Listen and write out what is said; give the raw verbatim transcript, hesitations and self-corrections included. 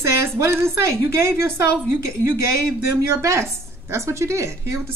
Says, what does it say? You gave yourself, you you gave them your best. That's what you did. Here with the